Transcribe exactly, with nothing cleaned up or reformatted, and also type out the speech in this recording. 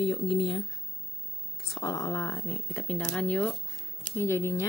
Yuk gini ya. Seolah-olah nih kita pindahkan yuk. Ini jadinya.